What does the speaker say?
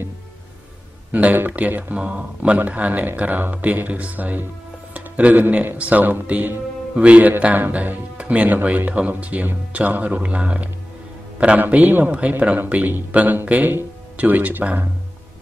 នៅផ្ទះថ្ម មិនថាអ្នកក្រផ្ទះឫស្សី ឬអ្នកសុំទានវាតាមដី គ្មានអ្វីធំជាងចង់រស់ឡើយ។ 7:27 ពឹងគេជួយច្បាំង។